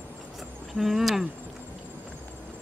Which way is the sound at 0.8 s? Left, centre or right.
Centre.